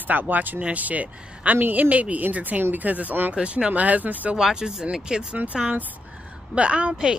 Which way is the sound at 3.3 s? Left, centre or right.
Centre.